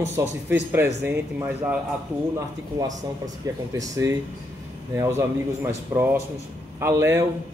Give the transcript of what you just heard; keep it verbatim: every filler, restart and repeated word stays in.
Só se fez presente, mas atuou na articulação para isso aqui acontecer, né, aos amigos mais próximos. A Léo.